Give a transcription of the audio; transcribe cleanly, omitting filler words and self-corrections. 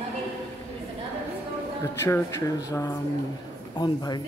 The church is owned by